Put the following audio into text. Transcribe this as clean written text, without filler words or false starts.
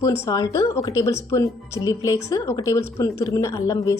Spoon salt, 1 table spoon chilli flakes, 1 table spoon తురిమిన అల్లం.